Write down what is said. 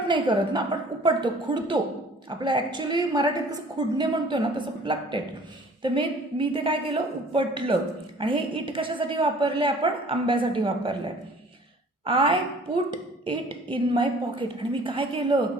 नाही करत ना आपण, उपटतो, खुडतो. आपलं ॲक्च्युली मराठीत कसं खुडणे म्हणतो ना, तसं प्लक्ड it. तर मी ते काय केलं? उपटलं. आणि हे इट कशासाठी वापरले आपण? आंब्यासाठी वापरलं आहे. I put it in my pocket. आणि मी काय केलं?